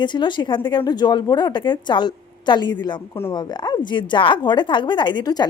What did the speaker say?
গেছিলো, সেখান থেকে আমি একটু জল ভরে ওটাকে চালিয়ে দিলাম কোনোভাবে। আর যে যা ঘরে থাকবে তাই দিয়ে একটু চালিয়ে।